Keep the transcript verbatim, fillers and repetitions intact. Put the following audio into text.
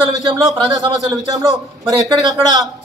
విషయంలో, ప్రజా సమస్యల విషయంలో మరి ఎక్కడికక్కడ.